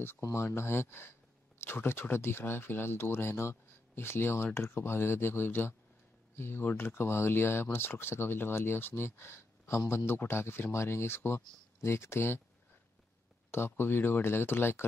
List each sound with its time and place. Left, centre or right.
0.3 s speech: left
13.5 s speech: left